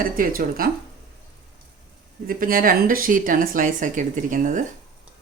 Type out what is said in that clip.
നിരത്തി വെച്ച് കൊടുക്കാം. ഇതിപ്പോൾ ഞാൻ 2 ഷീറ്റാണ് സ്ലൈസാക്കി എടുത്തിരിക്കുന്നത്.